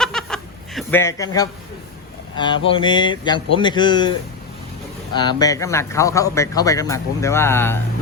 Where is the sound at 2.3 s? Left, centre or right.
Centre.